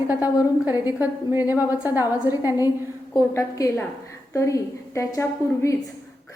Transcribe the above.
खतावरून खरेदी खत मिळण्याबाबतचा दावा जरी त्यांनी कोर्टात केला तरी त्याच्यापूर्वीच.